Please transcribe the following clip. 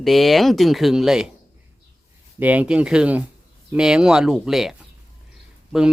แดงจึ่งขึ่งเลย แดงจึ่งขึ่ง แม่งัวลูกแรก เบิ่ง